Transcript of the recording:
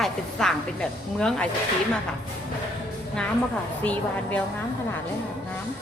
ายๆเป็นสร้างเป็นแบบเมืองไอศครีมอะค่ะ งามอะค่ะ สีหวานแววงามขนาดเลยค่ะงาม